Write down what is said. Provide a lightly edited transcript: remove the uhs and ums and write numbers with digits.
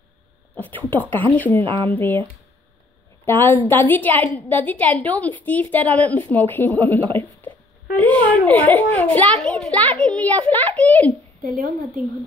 Das tut doch gar nicht in den Armen weh. Da sieht ihr einen doofen Steve, der da mit dem Smoking rumläuft. Hallo, hallo, hallo, hallo. Schlag ihn, schlag ihn, Mia, schlag ihn! Der Leon hat den